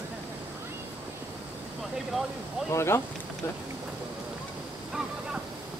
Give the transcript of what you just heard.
Wanna go?